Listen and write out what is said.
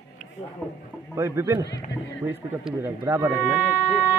ओए विपिन, वो स्पीकर तू भी रख, बराबर रखना।